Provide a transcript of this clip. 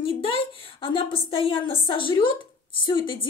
Не дай, она постоянно сожрет все это.